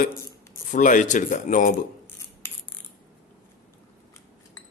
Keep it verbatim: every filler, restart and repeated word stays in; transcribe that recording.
Full അഴിച്ചെടുക്കുക knob.